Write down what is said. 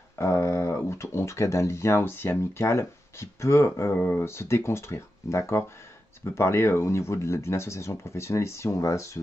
ou en tout cas d'un lien aussi amical qui peut se déconstruire, d'accord? Ça peut parler au niveau d'une association professionnelle. Ici, on va se